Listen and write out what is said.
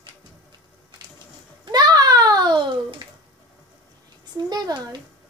No! It's Nemo.